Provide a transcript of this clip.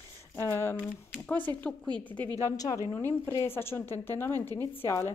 È come se tu qui ti devi lanciare in un'impresa, c'è un tentennamento iniziale.